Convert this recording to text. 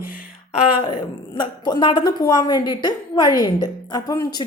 നടന്നു പോകാൻ വേണ്ടിയിട്ട് വഴിയുണ്ട്. അപ്പം.